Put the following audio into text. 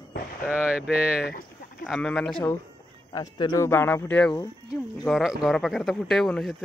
ତ ଏବେ ଆମେମାନେ ସବୁ ଆସିଥିଲୁ ବାଣ ଫୁଟେଇବାକୁ। ଘର ପାଖରେ ତ ଫୁଟେଇବୁନୁ, ସେଥିପାଇଁ।